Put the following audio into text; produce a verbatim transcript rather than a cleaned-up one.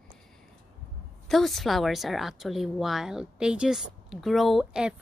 Those flowers are actually wild. They just grow everywhere.